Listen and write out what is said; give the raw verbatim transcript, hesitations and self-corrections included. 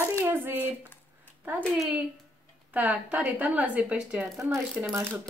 Tady je zip. Tady. Tak, tady tenhle zip ještě, tenhle ještě nemáš hotový.